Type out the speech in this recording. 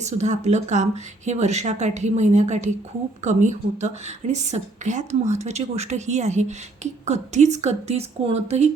सुद्धा आपलं काम हे वर्षाकाठी, महिन्याकाठी खूप कमी होतं. आणि सगळ्यात महत्त्वाची गोष्ट ही आहे की कधीच कधीच कोणतंही.